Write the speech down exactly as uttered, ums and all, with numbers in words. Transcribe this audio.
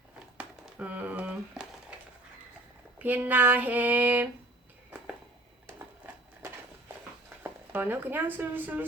음, 비엔나 햄. 이거는 그냥 술술.